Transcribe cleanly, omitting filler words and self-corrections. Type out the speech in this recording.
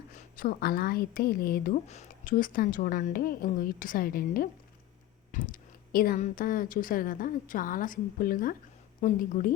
So అలా అయితే లేదు. చూస్తాను చూడండి, ఇంకో ఇటు సైడ్ అండి. ఇదంతా చూసారు కదా, చాలా సింపుల్గా ఉంది గుడి.